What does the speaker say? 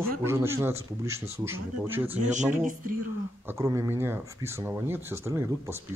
Уже начинаются публичные слушания. Да, я Получается, ни одного, регистрирую. А кроме меня вписанного нет, все остальные идут по списку.